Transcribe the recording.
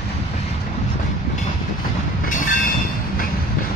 (no speech)